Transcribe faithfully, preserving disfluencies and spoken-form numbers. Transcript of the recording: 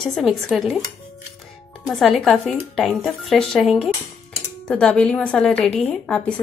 अच्छे से मिक्स कर लें। तो मसाले काफ़ी टाइम तक फ्रेश रहेंगे। तो दाबेली मसाला रेडी है। आप इसे।